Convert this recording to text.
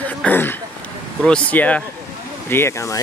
Croatia रिएकामा।